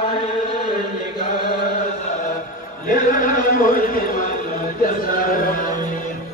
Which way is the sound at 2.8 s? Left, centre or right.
Left.